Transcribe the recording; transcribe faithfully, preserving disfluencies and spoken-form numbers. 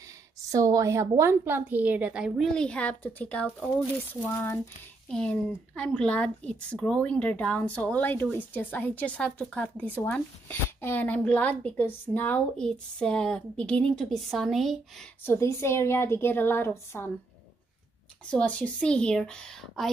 So I have one plant here that I really have to take out all this one, and I'm glad it's growing there down. So all I do is just I just have to cut this one, and I'm glad because now it's uh, beginning to be sunny. So this area, they get a lot of sun. So as you see here, I